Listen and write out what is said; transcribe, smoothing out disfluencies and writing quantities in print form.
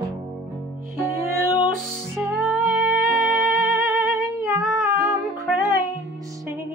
You say I'm crazy.